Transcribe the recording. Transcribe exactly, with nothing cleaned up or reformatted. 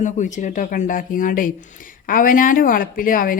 കുഴിച്ചിട്ടൊക്കെ ഉണ്ടാക്കിങ്ങാണ്ടേ അവനാന്റെ വളപ്പിൽ അവൻ.